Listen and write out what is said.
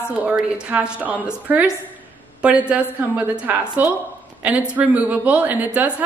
Already attached on this purse, but it does come with a tassel and it's removable, and it does have